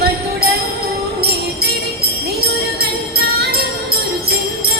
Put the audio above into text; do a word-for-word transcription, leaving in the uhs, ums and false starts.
തുടങ്ങിയിട്ടിനി നീ ഒരുവൻ താനെന്നൊരു ചിന്ത.